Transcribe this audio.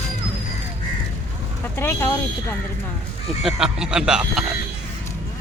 10 ரூபாய்க்கு கவர் விற்றுட்டான் தெரியுமா? ஆமாண்டா.